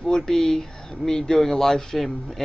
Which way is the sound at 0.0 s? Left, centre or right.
Centre.